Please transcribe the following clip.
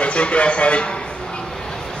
ご注意ください。